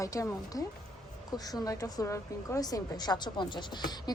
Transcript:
হোয়াইটের মধ্যে খুব সুন্দর একটা ফ্লোরাল প্রিন্ট করে, সেম প্রাইস 750।